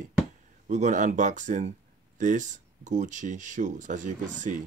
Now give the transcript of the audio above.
We're going to unboxing this Gucci shoes. As you can see,